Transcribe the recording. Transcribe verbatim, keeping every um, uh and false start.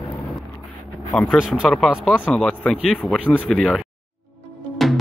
I'm Chris from Total Parts Plus, and I'd like to thank you for watching this video.